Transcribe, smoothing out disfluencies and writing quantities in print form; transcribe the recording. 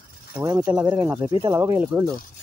Te voy a meter la verga en la pepita, la boca y el culo.